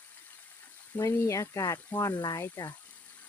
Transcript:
มื้อนี้อากาศร้อนหลายจ้ะ